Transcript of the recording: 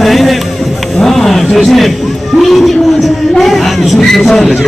Είναι. Α, ξέρεις είναι. Μύτη González. Α, τους Μύτη González.